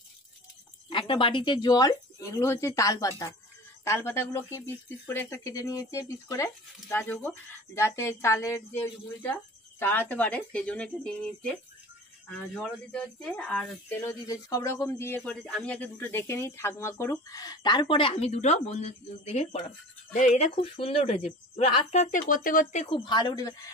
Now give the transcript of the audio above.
একটা বাটিতে জল, এগুলো হচ্ছে তাল পাতা। তাল পাতাগুলোকে পিস পিস করে একটা কেটে নিয়েছে, পিস করে রাজগো, যাতে চালের যে গুঁড়িটা চাড়াতে পারে সেই জন্য এটা নিয়ে নিয়েছে। জলও দিতে হচ্ছে আর তেলও দিতে হচ্ছে, সব রকম দিয়ে করে। আমি আগে দুটো দেখে নিই, ঠাকুমা করুক, তারপরে আমি দুটো বন্ধু দেখে করাবো। এটা খুব সুন্দর উঠেছে। এবার আস্তে আস্তে করতে করতে খুব ভালো উঠেছে।